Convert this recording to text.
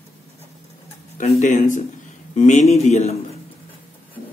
Contains many real number.